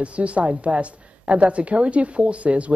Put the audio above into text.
Suicide vest and that security forces were